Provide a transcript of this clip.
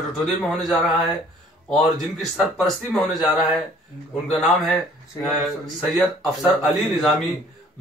Auditorium में होने जा रहा है और जिनकी सरपरस्ती में होने जा रहा है उनका नाम है सैयद अफसर अली निज़ामी।